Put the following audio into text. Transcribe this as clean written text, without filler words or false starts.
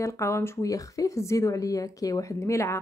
القوام شوية خفيف، زيدوا عليا كي واحد الملعقة.